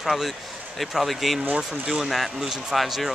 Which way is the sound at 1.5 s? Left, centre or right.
Right.